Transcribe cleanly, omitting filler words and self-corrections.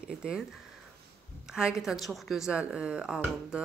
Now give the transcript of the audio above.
Edin. Həqiqətən çox gözəl alındı.